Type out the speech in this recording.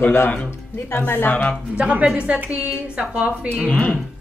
Lang. Hindi, tama lang. Sarap. Tsaka pwede sa tea, sa coffee.